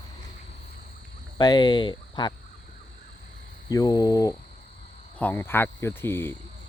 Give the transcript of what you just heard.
ไปพัก อยู่ ห้องพักอยู่ที่